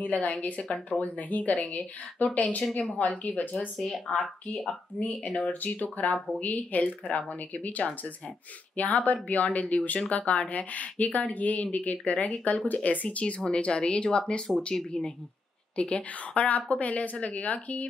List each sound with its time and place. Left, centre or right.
0.0 s speech: left
4.2 s speech: centre
5.0 s speech: left
5.5 s speech: left